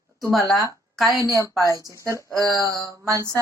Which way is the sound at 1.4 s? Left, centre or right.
Right.